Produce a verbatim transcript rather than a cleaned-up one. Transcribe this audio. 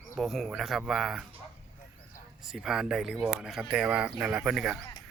บ่ฮู้นะครับว่า สิผ่านได้หรือบ่นะครับ แต่ว่านั่นล่ะเพิ่นก็